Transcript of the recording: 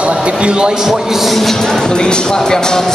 If you like what you see, please clap your hands.